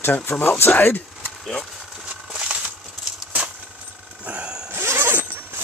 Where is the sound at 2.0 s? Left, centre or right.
Right.